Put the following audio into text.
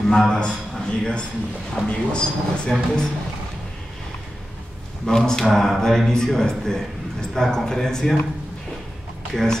Estimadas amigas y amigos presentes, vamos a dar inicio a esta conferencia que ha